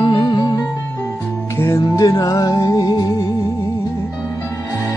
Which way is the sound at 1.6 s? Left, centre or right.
Left.